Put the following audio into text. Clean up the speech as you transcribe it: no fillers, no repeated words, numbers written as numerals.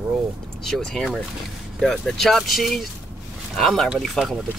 Roll. Shit was hammered. The chopped cheese, I'm not really fucking with the